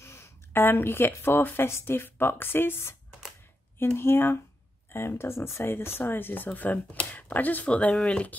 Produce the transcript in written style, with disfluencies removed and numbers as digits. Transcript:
You get 4 festive boxes in here. Doesn't say the sizes of them, but I just thought they were really